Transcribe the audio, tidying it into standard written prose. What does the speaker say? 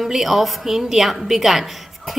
Of India began.